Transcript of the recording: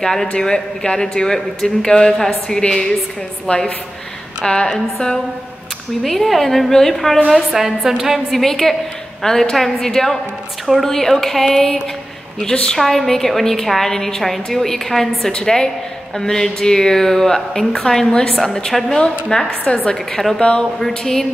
Gotta do it, we gotta do it. We didn't go the past few days because life. And so we made it, and I'm really proud of us. And sometimes you make it, other times you don't, and it's totally okay. You just try and make it when you can, and you try and do what you can. So today, I'm gonna do inclineless on the treadmill. Max does like a kettlebell routine.